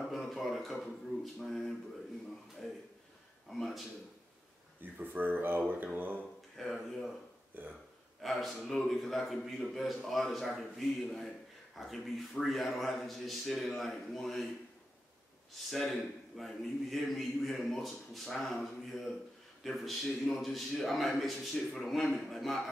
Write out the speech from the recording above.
I've been a part of a couple groups, man, but you know, hey, I'm out here. You prefer working alone? Hell yeah. Yeah. Absolutely, because I could be the best artist I could be. Like, I could be free. I don't have to just sit in like one setting. Like, when you hear me, you hear multiple sounds. You hear different shit. You don't just shit. I might make some shit for the women. Like,